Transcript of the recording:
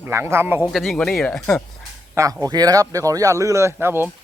หลังทำมันคงจะยิ่งกว่านี้แหละ อ่ะโอเคนะครับเดี๋ยวขออนุญาตลื้อเลยนะครับผม